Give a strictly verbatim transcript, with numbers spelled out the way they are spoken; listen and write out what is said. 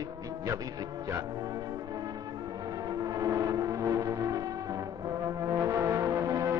Відняли життя.